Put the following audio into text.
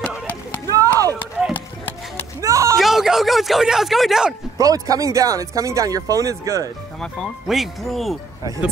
No! No! Go, go, go! It's coming down! It's coming down! Bro, it's coming down. It's coming down. Your phone is good. Is that my phone? Wait, bro. The